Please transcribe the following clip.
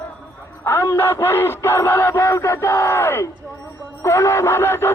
আমরা পরিষ্কারভাবে বলতে চাই, কোনোভাবে।